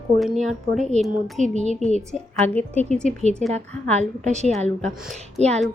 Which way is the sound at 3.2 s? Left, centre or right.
Right.